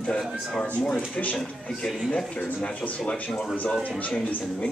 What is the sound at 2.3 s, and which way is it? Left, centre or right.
Speech, left.